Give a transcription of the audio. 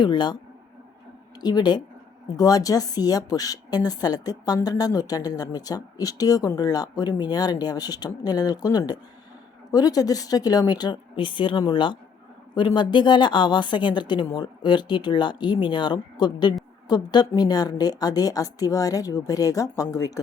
ഉള്ള ഇവിടെ ഖ്വാജ സിയ പുഷ് എന്ന സ്ഥലത്ത് 12-ാം നൂറ്റാണ്ടിൽ നിർമ്മിച്ച ഇഷ്ടിക കൊണ്ടുള്ള ഒരു മിനാറിന്റെ അവശിഷ്ടം നിലനിൽക്കുന്നുണ്ട്. ഒരു ചതുരശ്ര കിലോമീറ്റർ വിസ്തീർണമുള്ള ഒരു മധ്യകാല ആവാസ കേന്ദ്രത്തിനു മോൾ ഉയർത്തിയിട്ടുള്ള ഈ മിനാറും കുത്ബ് മിനാറിന്റെ അതേ അസ്തിവാര രൂപരേഖ പങ്കുവയ്ക്കുന്നു.